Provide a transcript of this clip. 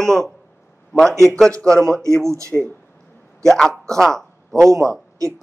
માં એક જ કર્મ એવું છે કે આખા ભવમાં એક.